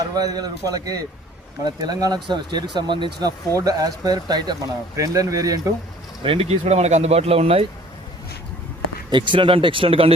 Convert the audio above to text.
65,000 రూపాయలకి మన తెలంగాణ స్టేట్కి సంబంధించిన Ford Aspire tight మన trend line variant, రెండు కీస్ కూడా మనకు అందుబాటులో ఉన్నాయి. ఎక్సలెంట్ అంటే ఎక్సలెంట్ కండిషన్.